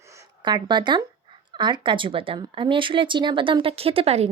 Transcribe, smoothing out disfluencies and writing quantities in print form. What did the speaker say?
কাঠবাদাম আর কাজু বাদাম। আমি আসলে চীনা বাদামটা খেতে পারি।